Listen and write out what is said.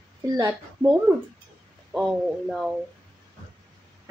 Chênh lệch 40. Oh no.